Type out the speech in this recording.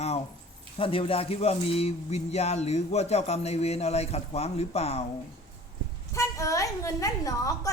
ท่านเทวดาคิดว่ามีวิญญาณหรือว่าเจ้ากรรมนายเวรอะไรขัดขวางหรือเปล่า ท่านเอ๋ยเงินนั่นหนอก็